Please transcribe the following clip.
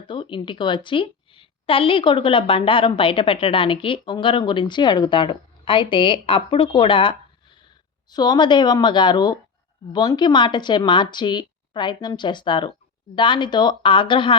ఇంటికి వచ్చి తల్లి కొడుకుల బండారం బయట పెట్టడానికి ఉంగరం గురించి అడుగుతాడు. అయితే అప్పుడు కూడా సోమదేవమ్మ గారు బొంకి మాట మార్చి ప్రయత్నం చేస్తారు. దానితో ఆగ్రహ.